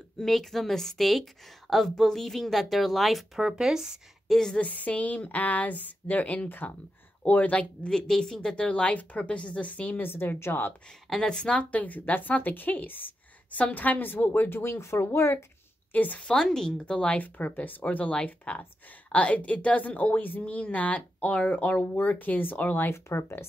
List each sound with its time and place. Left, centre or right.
0.2 s a woman's voice: centre
3.3 s speech: centre
4.6 s a woman's voice: left
7.9 s speech: centre; by 10.1 s left
10.4 s speech: left
11.1 s speech: centre
11.7 s a woman's voice: left
15.9 s a woman's voice: left
16.3 s a woman's voice: centre; by 22.8 s left
22.8 s speech: left